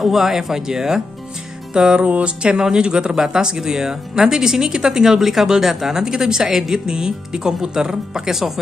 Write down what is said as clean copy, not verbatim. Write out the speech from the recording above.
UHF aja. Terus channelnya juga terbatas gitu ya. Nanti di sini kita tinggal beli kabel data. Nanti kita bisa edit nih di komputer pakai software.